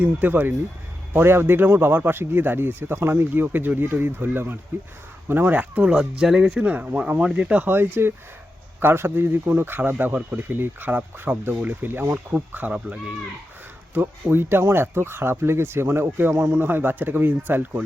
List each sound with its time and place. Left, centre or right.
0.0 s a man's voice: right; by 6.7 s centre
6.7 s a man's voice: centre